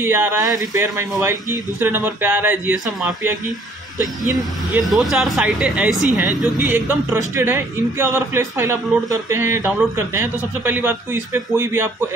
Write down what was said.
आ रहा है repair my mobile की, दूसरे नंबर पे आ रहा है GSM mafia की। तो ये दो चार साइटें ऐसी हैं जो कि एकदम ट्रस्टेड है। इनके अगर flash file upload करते हैं, डाउनलोड करते हैं, तो सबसे पहली बात तो इस पर कोई भी आपको